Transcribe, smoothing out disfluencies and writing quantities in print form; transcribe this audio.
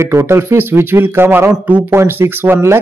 Total fees, which will come around 2.61 lakh.